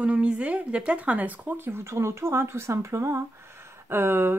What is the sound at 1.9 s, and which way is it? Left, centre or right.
Speech, right.